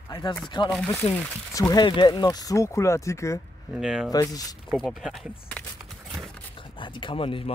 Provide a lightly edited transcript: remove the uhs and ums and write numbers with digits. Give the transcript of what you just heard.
Alter, das ist gerade noch ein bisschen zu hell. Wir hätten noch so coole Artikel. Ja. Weiß ich. Cobra P1. Ah, die kann man nicht machen.